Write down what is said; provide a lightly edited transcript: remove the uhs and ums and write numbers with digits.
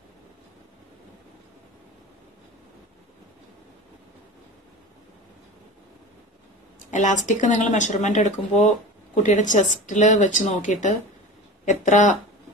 elastic നിങ്ങൾ measurement എടുക്കുമ്പോൾ കുട്ടിയുടെ ചെസ്റ്റിൽ വെച്ച് നോക്കിയിട്ട് എത്ര